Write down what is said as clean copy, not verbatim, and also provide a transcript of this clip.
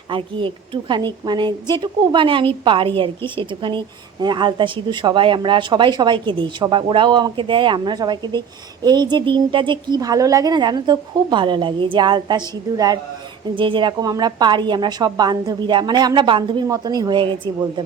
আর কি একটুখানি মানে যেটুকু মানে আমি পারি আর কি সেটুখানি আলতা সিঁদুর সবাই, আমরা সবাই সবাইকে দিই, সবাই, ওরাও আমাকে দেয়, আমরা সবাইকে দিই। এই যে দিনটা যে কি ভালো লাগে না জানো তো, খুব ভালো লাগে যে আলতা সিঁদুর আর যে যেরকম আমরা পারি, আমরা সব বান্ধবীরা মানে আমরা বান্ধবীর মতনই হয়ে গেছি বলতে।